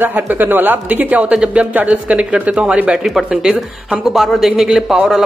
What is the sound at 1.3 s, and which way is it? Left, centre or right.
A man's voice, centre.